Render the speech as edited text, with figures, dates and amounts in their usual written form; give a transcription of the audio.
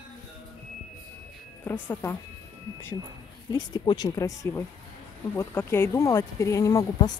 Красота. В общем, листик очень красивый. Вот, как я и думала, теперь я не могу поставить.